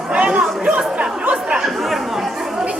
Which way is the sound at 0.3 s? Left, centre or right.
Centre.